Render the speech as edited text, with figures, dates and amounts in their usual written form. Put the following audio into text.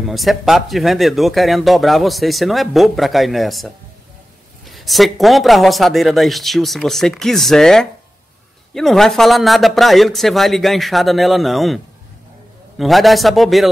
Irmão. Isso é papo de vendedor querendo dobrar vocês. Você não é bobo para cair nessa. Você compra a roçadeira da Stihl se você quiser e não vai falar nada para ele que você vai ligar a enxada nela, não. Não vai dar essa bobeira.